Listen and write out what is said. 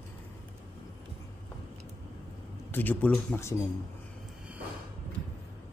70 maksimum.